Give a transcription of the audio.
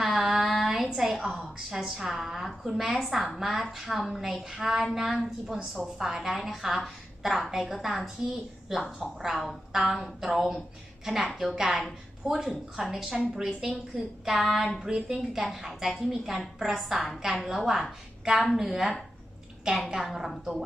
หายใจออกช้าๆ คุณแม่สามารถทำในท่านั่งที่บนโซฟาได้นะคะ ตราบใดก็ตามที่หลังของเราตั้งตรง ขณะเดียวกันพูดถึง connection breathing คือการ breathing คือการหายใจที่มีการประสานกันระหว่างกล้ามเนื้อ แกนกลางลำตัว